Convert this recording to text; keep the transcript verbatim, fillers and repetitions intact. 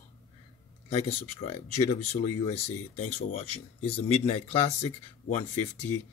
Like and subscribe. J W Solo U S A. Thanks for watching. This is the Midnight Classic one fifty.